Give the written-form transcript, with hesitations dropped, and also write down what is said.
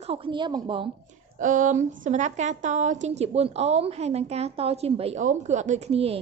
ខុសគ្នាបងបង។ សម្រាប់ការតចេញជា4អូមហើយនិងការតជា8អូមគឺអត់ដូចគ្នា។